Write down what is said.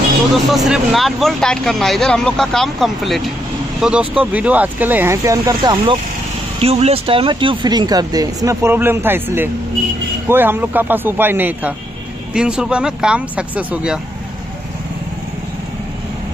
तो दोस्तों सिर्फ nut bolt tight करना है, इधर हम लोग का काम कंप्लीट। तो दोस्तों वीडियो आज के लिए यहीं पे एंड करते हैं। हम लोग ट्यूबलेस टायर में ट्यूब फिटिंग कर दे, इसमें प्रॉब्लम था इसलिए कोई हम लोग का पास उपाय नहीं था। 300 रुपये में काम सक्सेस हो गया।